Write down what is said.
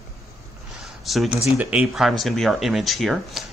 So we can see that A prime is going to be our image here.